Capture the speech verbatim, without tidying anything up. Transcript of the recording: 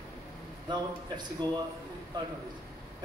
Now F C Goa is part of it.